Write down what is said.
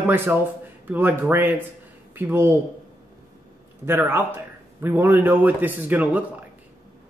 Myself, people like Grant, people that are out there. We want to know what this is going to look like.